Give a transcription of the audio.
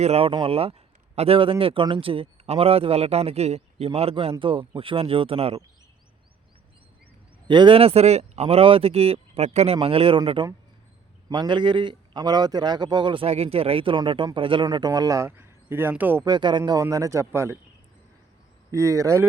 రావడం వల్ల, అదేవిధంగా ఇక్కడ నుంచి అమరావతి వెళ్ళటానికి ఈ మార్గం ఎంతో ముఖ్యమని చెబుతున్నారు. ఏదైనా సరే అమరావతికి ప్రక్కనే మంగళగిరి ఉండటం, మంగళగిరి అమరావతి రాకపోకలు సాగించే రైతులు ఉండటం, ప్రజలు ఉండటం వల్ల ఇది ఎంతో ఉపయోగకరంగా ఉందనే చెప్పాలి. ఈ రైల్వే.